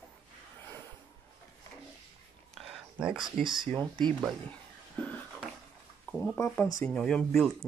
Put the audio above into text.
Next is yung tibay. Kung mapapansin nyo, yung build